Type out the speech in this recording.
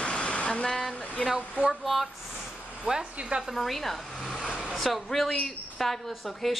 And then, you know, 4 blocks west, you've got the marina. So really fabulous location.